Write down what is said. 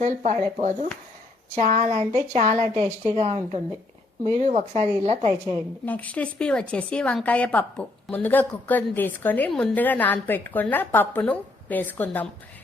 పాడైపోదు. చాలా అంటే చాలా టేస్టీగా ఉంటుంది. మీరు ఒకసారి ఇలా ట్రై చేయండి. నెక్స్ట్ రెసిపీ వచ్చేసి వంకాయ పప్పు. ముందుగా కుక్కర్ని తీసుకొని ముందుగా నానపెట్టుకున్న పప్పును వేసుకుందాం.